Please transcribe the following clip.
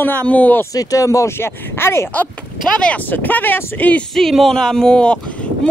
Amour, c'est un bon chien. Allez, hop, traverse, traverse ici, mon amour.